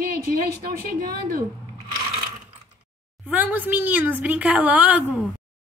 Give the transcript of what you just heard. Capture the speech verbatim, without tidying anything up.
Gente, já estão chegando. Vamos, meninos, brincar logo.